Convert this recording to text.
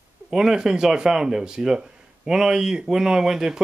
One of the things I found, Elsie, look, when I went to put